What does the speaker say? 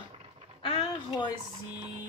Arrozinho.